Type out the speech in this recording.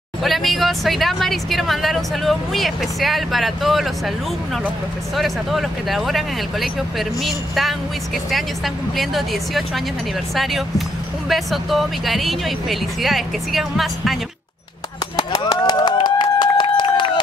Hola amigos, soy Damaris, quiero mandar un saludo muy especial para todos los alumnos, los profesores, a todos los que laboran en el Colegio Fermín Tangüis, que este año están cumpliendo 18 años de aniversario. Un beso, todo mi cariño y felicidades, que sigan más años.